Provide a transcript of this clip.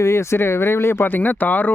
விரைவிலேயே பார்த்தீங்கன்னா தார்.